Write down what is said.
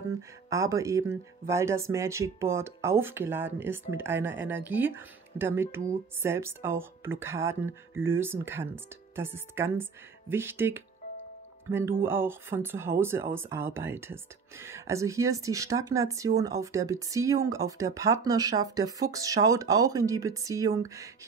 Aber eben, weil das Magic Board aufgeladen ist mit einer Energie, damit du selbst auch Blockaden lösen kannst. Das ist ganz wichtig, wenn du auch von zu Hause aus arbeitest. Also hier ist die Stagnation auf der Beziehung, auf der Partnerschaft. Der Fuchs schaut auch in die Beziehung.